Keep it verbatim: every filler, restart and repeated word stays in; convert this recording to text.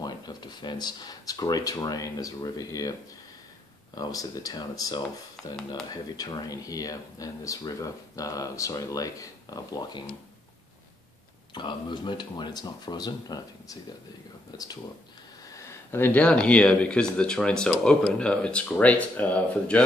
Point of defense. It's great terrain. There's a river here. Obviously the town itself, then uh, heavy terrain here, and this river, uh, sorry, lake uh, blocking uh, movement when it's not frozen. I don't know if you can see that. There you go. That's Tours. And then down here, because of the terrain so open, uh, it's great uh, for the Germans.